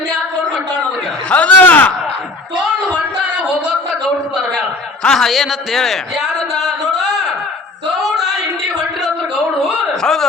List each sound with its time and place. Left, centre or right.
1.3 s a sound: centre
5.0 s a man's voice: centre
10.0 s speech: centre